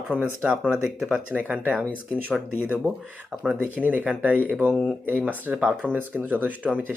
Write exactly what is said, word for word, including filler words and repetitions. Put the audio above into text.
পারফরমেন্সটা আপনারা দেখতে পাচ্ছেন এখানটায়, আমি স্ক্রিনশট দিয়ে দেবো, আপনারা দেখে নিন এখানটায়। এবং এই মাস্টারের পারফরমেন্স কিন্তু যথেষ্ট, আমি।